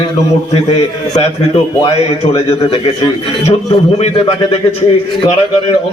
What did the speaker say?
মূর্তিতে ব্যথিত পায়ে চলে যেতে দেখেছি, যুদ্ধভূমিতে তাকে দেখেছি, কারাগারের।